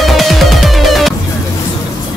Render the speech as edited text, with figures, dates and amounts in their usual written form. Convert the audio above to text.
(no speech)